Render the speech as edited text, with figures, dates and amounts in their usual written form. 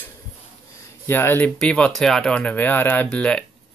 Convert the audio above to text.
Ja eli pivot head on wearable.